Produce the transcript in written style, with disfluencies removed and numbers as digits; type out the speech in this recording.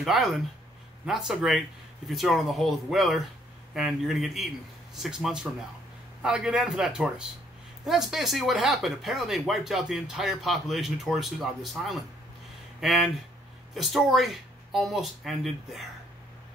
Island. Not so great if you throw it on the hull of a whaler and you're going to get eaten 6 months from now. Not a good end for that tortoise. And that's basically what happened. Apparently they wiped out the entire population of tortoises on this island. And the story almost ended there.